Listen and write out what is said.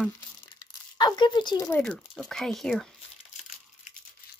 I'll give it to you later. Okay, here.